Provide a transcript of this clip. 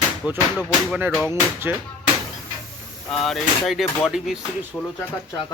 প্রচণ্ড পরিমাণে রং উঠছে। আর এই সাইডে বডি মিস্ত্রি 16 চাকার চাকা।